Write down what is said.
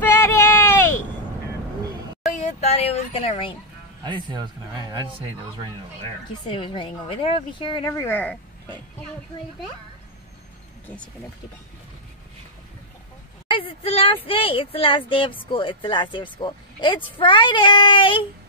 Pretty! You thought it was gonna rain. I didn't say it was gonna rain. I just said it was raining over there. You said it was raining over there, over here, and everywhere. Okay. I gonna put it back? Yes, you're gonna put it back. Guys, it's the last day. It's the last day of school. It's the last day of school. It's Friday!